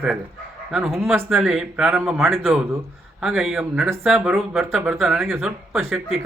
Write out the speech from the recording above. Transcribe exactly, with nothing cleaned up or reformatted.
ಇದೆ. ನಾನು ಹುಮ್ಮಸ್ಸಿನಲ್ಲಿ ಪ್ರಾರಂಭ ಮಾಡಿದ್ದು ಹೌದು. ಆಗ ಈಗ ನಡೆಸ್ತಾ ಬರು ಬರ್ತಾ ಬರ್ತಾ ನನಗೆ ಸ್ವಲ್ಪ ಶಕ್ತಿ.